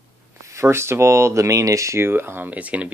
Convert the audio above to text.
First of all, the main issue is going to